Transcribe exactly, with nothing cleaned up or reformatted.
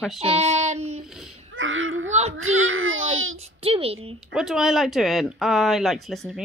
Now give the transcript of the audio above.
Questions. Um, what do you like doing? What do I like doing? I like to listen to music.